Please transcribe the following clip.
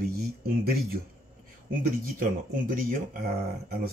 Un brillo, un brillito no, un brillo a nuestra.